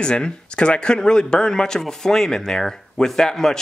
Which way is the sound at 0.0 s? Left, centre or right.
Left.